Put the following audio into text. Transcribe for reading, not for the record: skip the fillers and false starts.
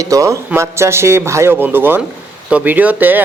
তো মাছ চাষি ভাই ও বন্ধুগণ, তো ভিডিওতে।